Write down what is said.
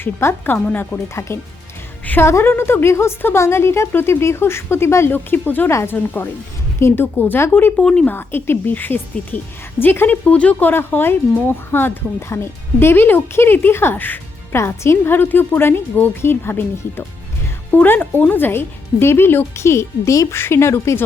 আশীর্বাদ কামনা করে থাকেন। সাধারণত গৃহস্থ বাঙালিরা প্রতি বৃহস্পতিবার লক্ষ্মী পুজোর আয়োজন করেন, কিন্তু কোজাগরী পূর্ণিমা একটি বিশেষ তিথি, যেখানে পুজো করা হয় মহা ধুমধামে। দেবী লক্ষ্মীর ইতিহাস প্রাচীন ভারতীয় পুরাণে গভীরভাবে নিহিত। পুরাণ অনুযায়ী দেবী লক্ষ্মী দেবসেনা রূপে।